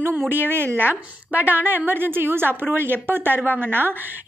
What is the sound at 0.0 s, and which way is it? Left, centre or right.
A woman's voice, right.